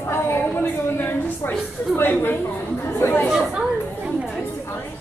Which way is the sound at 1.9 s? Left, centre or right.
Left.